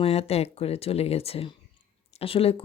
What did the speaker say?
মায়া ত্যাগ করে চলে গেছে। আসলে।